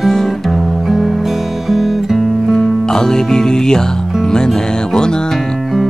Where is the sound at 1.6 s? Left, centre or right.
Centre.